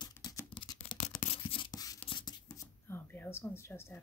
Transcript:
Oh, yeah, this one's just after.